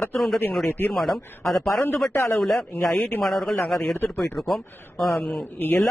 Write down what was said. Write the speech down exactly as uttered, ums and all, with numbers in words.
நடத்தணுன்றது எங்களுடைய தீர்மானம். அதை பரந்துபட்ட அளவுல இங்க ஐஐடி மாணவர்கள் நாங்க அதை எடுத்துட்டு போயிட்டு இருக்கோம். எல்லா.